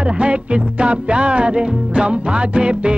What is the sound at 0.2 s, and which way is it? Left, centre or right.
Music, right.